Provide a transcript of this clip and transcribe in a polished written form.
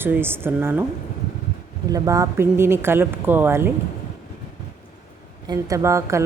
చూపిస్తున్నాను. ఇలా బాగా పిండిని కలుపుకోవాలి. ఎంత బాగా.